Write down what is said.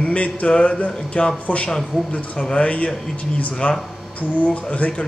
Méthode qu'un prochain groupe de travail utilisera pour récolter.